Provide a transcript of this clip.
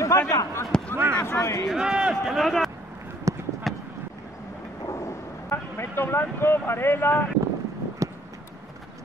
Meto Blanco, Varela.